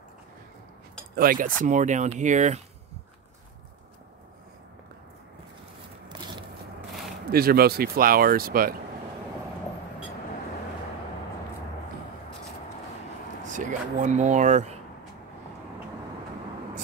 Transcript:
Oh, I got some more down here. These are mostly flowers, but let's see, I got one more.